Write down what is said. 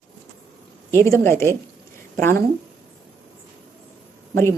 ఏ విధంగా అయితే ప్రాణము మరియు